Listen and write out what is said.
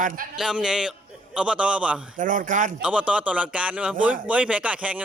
ลำไย อบต. บ่ ตลอดกาล อบต. ตลอดกาลบ่ บ่มีไผกล้าแข่ง